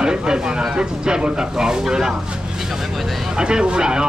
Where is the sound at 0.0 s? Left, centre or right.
Right.